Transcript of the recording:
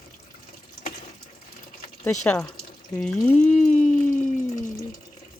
Ito siya. Eee.